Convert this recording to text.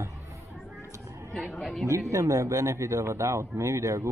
Give them a benefit of a doubt. Maybe they're good.